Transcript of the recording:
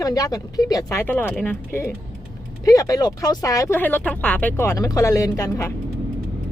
มันยากกว่าพี่เบียดซ้ายตลอดเลยนะพี่ พี่อย่าไปหลบเข้าซ้ายเพื่อให้รถทางขวาไปก่อนนะมันคนละเลนกันค่ะ